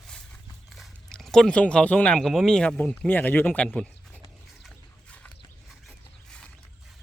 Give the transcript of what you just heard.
คนส่งเขาวส่งน้ำกับบ่มีครับพุ่นเมียก็อยู่น้ำกันพุ่น